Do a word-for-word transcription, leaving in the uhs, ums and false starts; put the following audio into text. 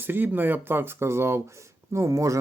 Срібна, я б так сказав. Ну, може.